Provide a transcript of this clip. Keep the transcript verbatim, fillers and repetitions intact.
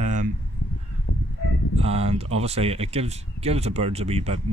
Um, and obviously it gives gives the birds a wee bit.